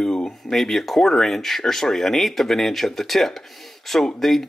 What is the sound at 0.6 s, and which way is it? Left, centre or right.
Speech, centre.